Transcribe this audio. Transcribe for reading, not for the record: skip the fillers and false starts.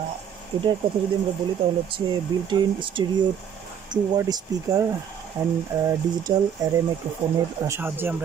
এটার কথা যদি আমরা বলি তাহলে হচ্ছে built in stereo 2 watt speaker and digital array মাইক্রোফোনের সাহায্যে আমরা।